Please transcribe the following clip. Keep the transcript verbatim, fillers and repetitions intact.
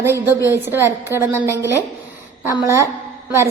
ഇത് ഉപയോഗിച്ചിട്ട് വരക്കണമെന്നുണ്ടെങ്കിൽ നമ്മൾ വര.